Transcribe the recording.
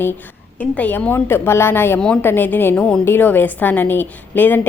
ఇంత అమౌంట్ ఫలానా అమౌంట్ అనేది నేను ఉండిలో వేస్తానని, లేదంటే.